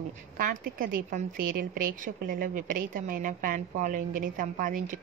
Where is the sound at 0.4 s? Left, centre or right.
Right.